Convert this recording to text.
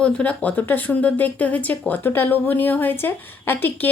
বন্ধুরা, কতটা সুন্দর দেখতে হয়েছে, কতটা লোভনীয় হয়েছে। একটি।